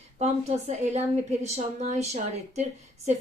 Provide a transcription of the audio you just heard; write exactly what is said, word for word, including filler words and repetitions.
Gam, tasa, elem ve perişanlığa işarettir.